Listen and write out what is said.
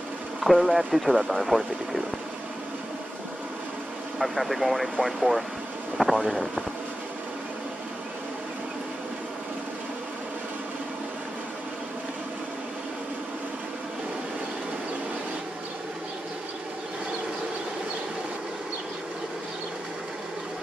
Clear land 22 left, 4052. 5 contact 118.4. 40.